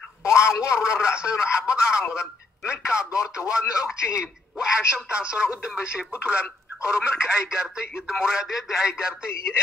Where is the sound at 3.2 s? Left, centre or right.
Centre.